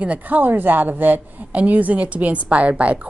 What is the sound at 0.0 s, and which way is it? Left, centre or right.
A woman's voice, right.